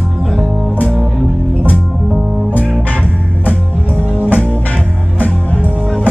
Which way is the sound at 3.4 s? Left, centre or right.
Left.